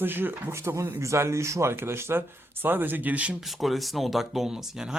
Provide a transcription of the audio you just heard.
Bu kitabın güzelliği şu arkadaşlar. Sadece gelişim psikolojisine odaklı olması. Yani.